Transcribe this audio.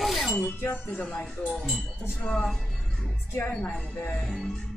面を向き合ってじゃないと、私は付き合えないので。